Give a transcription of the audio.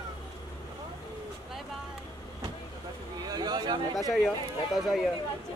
Bye bye. Yo, yo, yo.